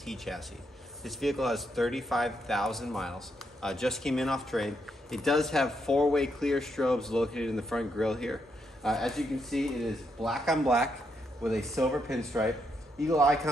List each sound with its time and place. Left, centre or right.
0.0 s a man's voice: centre